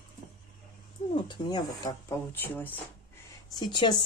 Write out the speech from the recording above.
Ну, вот у меня вот так получилось. Сейчас